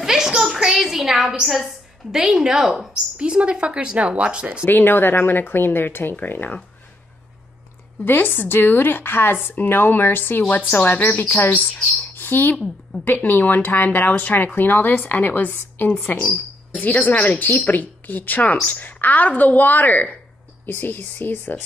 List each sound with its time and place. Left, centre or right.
0.0 s a sound: centre
1.4 s a woman's voice: centre
2.9 s speech: right
4.6 s speech: left
8.0 s speech: left
12.2 s speech: left
12.5 s a woman's voice: centre
13.0 s speech: left